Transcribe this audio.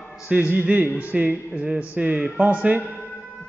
Ses idées ou ses pensées.